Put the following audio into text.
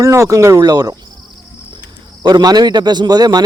உள்நோக்கங்கள் உள்ள வரும். ஒரு மனைவிட்ட பேசும்போதே.